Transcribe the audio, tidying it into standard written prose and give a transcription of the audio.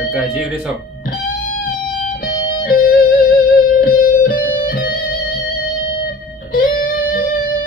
여기까지. 그래서.